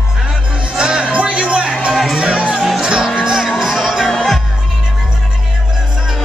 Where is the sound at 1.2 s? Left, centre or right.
Right.